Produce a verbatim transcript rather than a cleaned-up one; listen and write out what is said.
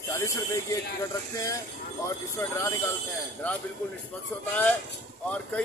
चालीस रुपए की एक टिकट रखते हैं और इसमें ड्रा निकालते हैं। ड्रा बिल्कुल निष्पक्ष होता है और कई।